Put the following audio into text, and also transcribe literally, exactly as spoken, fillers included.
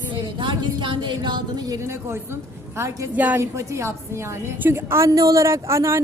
Evet, herkes kendi evladını yerine koysun. Herkes Yani- empati yapsın yani. Çünkü anne olarak anneanne.